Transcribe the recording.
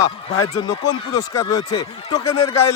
ভাইয়ের জন্য কোন পুরস্কার রয়েছে? টোকেনের গায়ে।